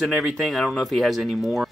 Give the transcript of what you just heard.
And everything. I don't know if he has any more.